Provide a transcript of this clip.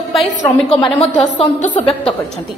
ପାଇ ଶ୍ରମିକମାନେ ମଧ୍ୟ ସନ୍ତୋଷ ବ୍ୟକ୍ତ କରିଛନ୍ତି।